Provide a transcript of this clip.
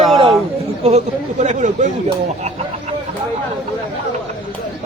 ကိုကိုကိုကိုခွေးဘူးတယ်ပေါ့။